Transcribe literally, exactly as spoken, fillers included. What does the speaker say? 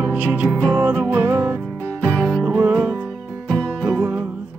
Change it for the world, the world, the world.